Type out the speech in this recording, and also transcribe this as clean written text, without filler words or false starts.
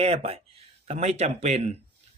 ไป ก็ไม่จำเป็น